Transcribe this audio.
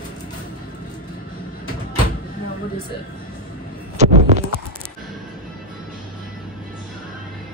Now what is it?